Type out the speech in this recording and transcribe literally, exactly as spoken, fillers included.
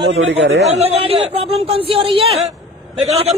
वो थोड़ी कह रहे हैं। गाड़ी में प्रॉब्लम कौन सी हो रही है?